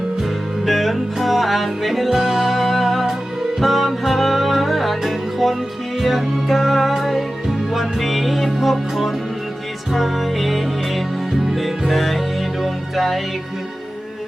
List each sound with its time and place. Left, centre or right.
0.2 s music: centre